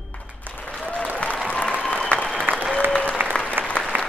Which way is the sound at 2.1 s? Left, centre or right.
Right.